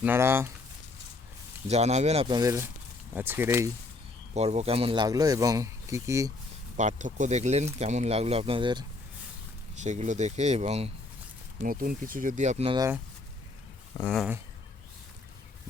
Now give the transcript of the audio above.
আপনারা জানাবেন আপনাদের আজকের এই পর্ব কেমন লাগলো এবং কি কি পার্থক্য দেখলেন, কেমন লাগলো আপনাদের সেগুলো দেখে, এবং নতুন কিছু যদি আপনারা।